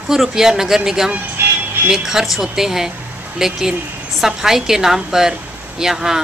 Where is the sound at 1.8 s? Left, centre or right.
Centre.